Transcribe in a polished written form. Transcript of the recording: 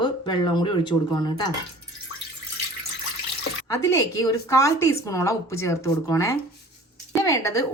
വെള്ളം കൂടി ഒഴിച്ചു കൊടുക്കുകയാണ് കേട്ടോ. അതിലേക്ക് ഒരു 1/4 ടീസ്പൂണോളം ഉപ്പ് ചേർത്ത് കൊടുക്കുകയാണേ. പിന്നെ വേണ്ടത്